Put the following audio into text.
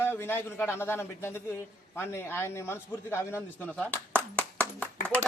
వినాయకుని కాడ అన్నదానం పెట్టినందుకు ఆయన్ని మనస్ఫూర్తిగా అభినందిస్తున్నా సార్. ఇంకోటి.